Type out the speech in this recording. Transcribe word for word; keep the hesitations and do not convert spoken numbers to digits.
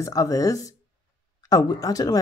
Others. Oh, I don't know where.